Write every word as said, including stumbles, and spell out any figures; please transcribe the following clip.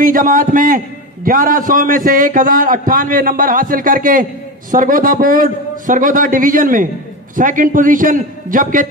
जमात में ग्यारह सौ में से एक हजार अट्ठानवे नंबर हासिल करके सरगोधा बोर्ड सरगोधा डिवीजन में सेकंड पोजीशन, जबकि।